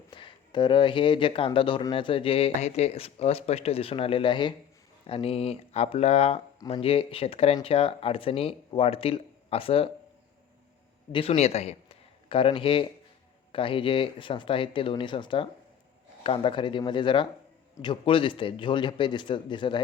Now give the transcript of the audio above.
तर हे जे कांदा धोरणाचं जे आहे ते अस्पष्ट दिसून आलेलं आहे आणि आपला म्हणजे शेतकऱ्यांच्या अडचणी वाढतील असं दिसून येत आहे. कारण हे काही जे संस्था आहेत ते दोन्ही संस्था कांदा खरेदीमध्ये जरा झोपकुळ दिसते, झोलझप्पे दिसत आहे.